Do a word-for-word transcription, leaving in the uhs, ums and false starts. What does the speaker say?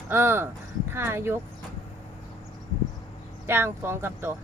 เออ ถ้ายก จ้างฟ้องกับตัว